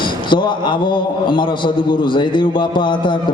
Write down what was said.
તો આવો અમારા સદગુરુ જયદેવ બાપા હતા.